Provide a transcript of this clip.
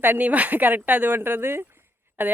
தண்ணி கரெக்டாக இது பண்ணுறது. அது.